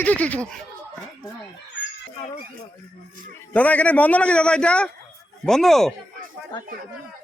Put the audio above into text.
দাদা, এখানে বন্ধ নাকি দাদা? এটা বন্ধ।